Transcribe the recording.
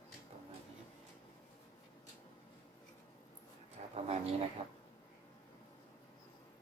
ประมาณนี้ ประมาณนี้นะครับ